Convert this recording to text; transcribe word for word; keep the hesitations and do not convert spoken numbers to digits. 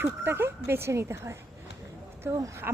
সুখটাকে বেছে নিতে হয়। তো।